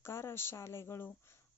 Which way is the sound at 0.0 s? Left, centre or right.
Left.